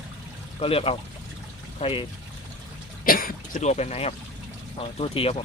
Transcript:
ก็เลือกเอา ใคร สะดวกแบบไหนครับ ตัวทีครับผม